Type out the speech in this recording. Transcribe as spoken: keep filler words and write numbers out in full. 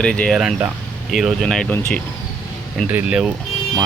Entry చేయాలంట. ఈరోజు night నుంచి ఎంట్రీ లేవు.